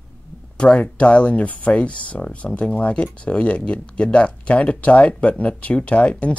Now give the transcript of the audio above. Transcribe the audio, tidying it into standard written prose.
projectile in your face or something like it. So yeah, get that kind of tight, but not too tight. In